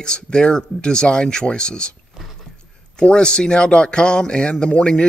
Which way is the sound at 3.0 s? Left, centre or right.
Left.